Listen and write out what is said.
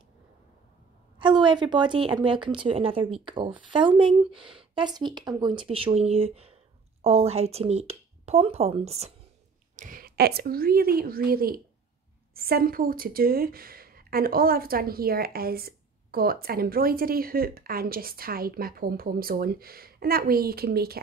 Hello everybody and welcome to another week of filming. This week I'm going to be showing you all how to make pom-poms. It's really, really simple to do, and all I've done here is got an embroidery hoop and just tied my pom-poms on, and that way you can make it